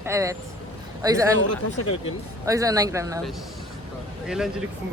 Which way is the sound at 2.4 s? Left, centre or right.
Centre.